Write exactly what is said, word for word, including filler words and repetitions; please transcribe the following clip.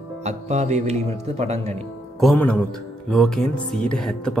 අත්පා වේවලීමටද පටන් ගනී. කොහොම නමුත් ලෝකයෙන් සියයට හැත්තෑ.